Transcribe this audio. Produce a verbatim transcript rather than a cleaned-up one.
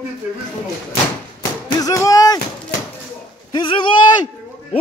Ты живой? Ты живой?